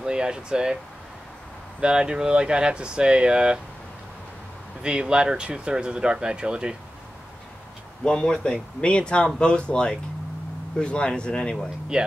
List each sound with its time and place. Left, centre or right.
0.0 s speech: centre
1.8 s speech: centre
4.8 s speech: centre
8.0 s speech: centre
11.9 s speech: centre